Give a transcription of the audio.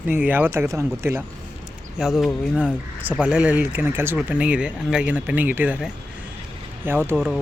ನಿಂಗೆ ಯಾವತ್ತಾಗುತ್ತೆ ನಂಗೆ ಗೊತ್ತಿಲ್ಲ. ಯಾವುದು ಇನ್ನೂ ಸ್ವಲ್ಪ ಅಲ್ಲಲ್ಲಿ ಏನೋ ಕೆಲಸಗಳು ಪೆಂಡಿಂಗ್ ಇದೆ, ಹಂಗಾಗಿ ಇನ್ನೂ ಪೆಂಡಿಂಗ್ ಇಟ್ಟಿದ್ದಾರೆ. ಯಾವತ್ತು ಅವರು.